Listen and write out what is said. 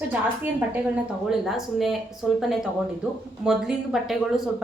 So ಜಾಸ್ತಿ ಏನು ಬಟ್ಟೆಗಳನ್ನ ತಗೊಳ್ಳಿಲ್ಲ, ಸುಮ್ಮನೆ ಸ್ವಲ್ಪನೇ ತೊಗೊಂಡಿದ್ದು. ಮೊದಲಿಂದ ಬಟ್ಟೆಗಳು ಸ್ವಲ್ಪ.